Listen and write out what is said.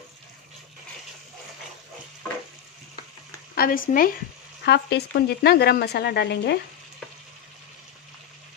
अब इसमें half tea spoon जितना गरम मसाला डालेंगे।